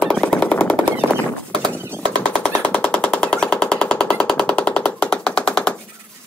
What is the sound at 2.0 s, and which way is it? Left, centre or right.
Machine gun, centre.